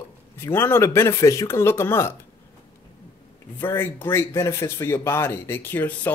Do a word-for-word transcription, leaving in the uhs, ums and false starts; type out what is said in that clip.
If you wanna know the benefits, you can look them up. Very great benefits for your body. They cure so